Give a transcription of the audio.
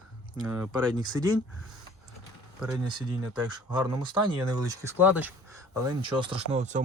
Передніх сидінь. Переднє сидіння теж в гарному стані, є невеличкі складочки, але нічого страшного в цьому.